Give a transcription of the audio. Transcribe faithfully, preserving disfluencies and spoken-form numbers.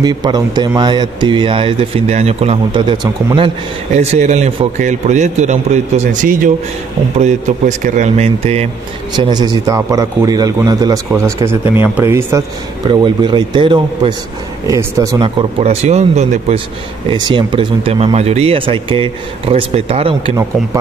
Para un tema de actividades de fin de año con las juntas de acción comunal. Ese era el enfoque del proyecto, era un proyecto sencillo, un proyecto pues que realmente se necesitaba para cubrir algunas de las cosas que se tenían previstas, pero vuelvo y reitero, pues esta es una corporación donde pues eh, siempre es un tema de mayorías, hay que respetar aunque no comparta.